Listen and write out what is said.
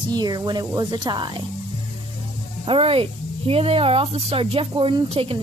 Year when it was a tie. All right, here they are off the start. Jeff Gordon taking